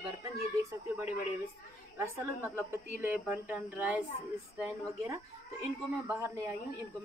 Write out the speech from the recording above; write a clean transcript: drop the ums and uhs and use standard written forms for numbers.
बर्तन ये देख सकते हो, बड़े बड़े वेसल मतलब पतीले, बंटन, राइस स्टैंड वगैरह। तो इनको मैं बाहर ले आई हूँ, इनको।